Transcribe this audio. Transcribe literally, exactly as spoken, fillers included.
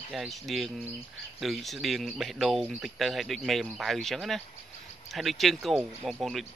ហើយស្តៀងដូចស្តៀងបេះដូងតិចទៅហើយដូចមេអំបៅអញ្ចឹងណាហើយដូចជើងគោបងប្អូនដូច។